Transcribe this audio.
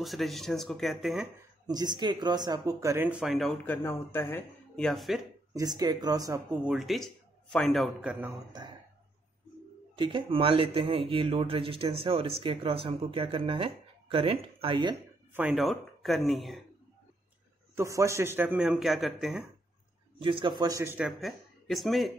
उस रेजिस्टेंस को कहते हैं जिसके अक्रॉस आपको current find out करना होता है या फिर जिसके अक्रॉस आपको voltage find out करना होता है। ठीक है, मान लेते हैं ये लोड रेजिस्टेंस है और इसके अक्रॉस हमको क्या करना है, current IL find out करनी है। तो फर्स्ट स्टेप में हम क्या करते हैं, जो इसका फर्स्ट स्टेप है, इसमें